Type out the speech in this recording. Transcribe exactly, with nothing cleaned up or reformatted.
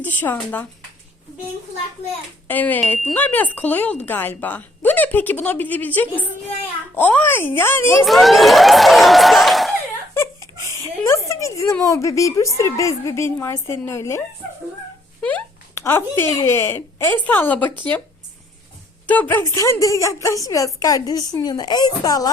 Şu anda. Benim kulaklığım. Evet. Bunlar biraz kolay oldu galiba. Bu ne peki? Buna bilebilecek misin? Benim yuvam. Oy yani sen biliyor musun yoksa? Nasıl bildin ama o bebeği? Bir sürü bez bebeğin var senin öyle. Hı? Aferin. El salla bakayım. Toprak, sen de yaklaş biraz kardeşin yanına. El salla.